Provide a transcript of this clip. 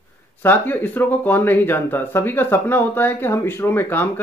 साथियों, इसरो को कौन नहीं जानता। सभी का सपना होता है कि हम इसरो में काम करें।